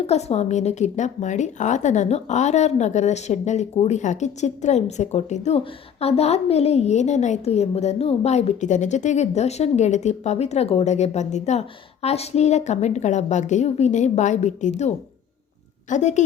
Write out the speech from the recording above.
ಸ್ವಾಮಿಯನ್ನು ಕಿಡ್ನಾಪ್ ಮಾಡಿ ಆತನನ್ನು RR ನಗರದ ಶೆಡ್ನಲ್ಲಿ ಕೂಡಿ ಹಾಕಿ ಚಿತ್ರಹಿಂಸೆ ಕೊಟ್ಟಿದ್ದು, ಅದಾದಮೇಲೆ ಏನೇನಾಯಿತು ಎಂಬುದನ್ನು ಬಾಯ್ಬಿಟ್ಟಿದ್ದಾನೆ. ಜೊತೆಗೆ ದರ್ಶನ್ ಗೆಳತಿ ಪವಿತ್ರ ಗೌಡಗೆ ಬಂದಿದ್ದ ಅಶ್ಲೀಲ ಕಮೆಂಟ್ಗಳ ಬಗ್ಗೆಯೂ ವಿನಯ್ ಬಾಯ್ಬಿಟ್ಟಿದ್ದು, ಅದಕ್ಕೆ.